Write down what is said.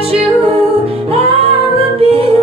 You, I will be.